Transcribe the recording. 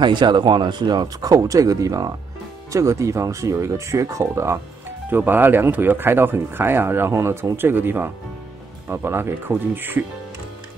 看一下的话呢，是要扣这个地方啊，这个地方是有一个缺口的啊，就把它两腿要开到很开啊，然后呢，从这个地方啊把它给扣进去。